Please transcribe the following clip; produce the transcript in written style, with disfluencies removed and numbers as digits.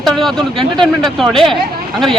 ಅದೊಂದು ಎಂಟರ್ಟೈನ್ಮೆಂಟ್ ಅಂತ ತೊಗೊಳ್ಳಿ. ಹಂಗಾರೆ.